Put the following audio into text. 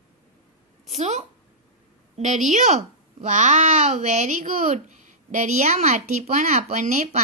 શું? દરિયો. વાવ, very good. દરિયામાંથી પણ આપણને.